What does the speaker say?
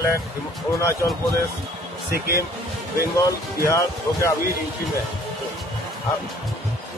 अरुणाचल प्रदेश, सिक्किम, बंगाल, बिहार होकर अभी यूपी में।